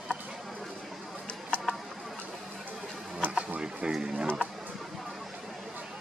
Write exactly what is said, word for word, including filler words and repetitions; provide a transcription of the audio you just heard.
That's way clearly now.